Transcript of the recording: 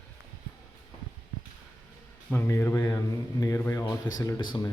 మనకి near by all facilities ఉన్నాయి.